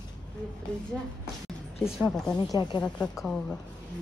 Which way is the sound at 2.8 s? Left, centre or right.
Centre.